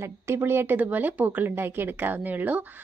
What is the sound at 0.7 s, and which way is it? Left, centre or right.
Speech, right.